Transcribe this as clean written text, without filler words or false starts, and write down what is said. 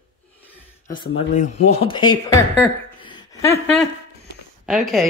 That's some ugly wallpaper. Okay.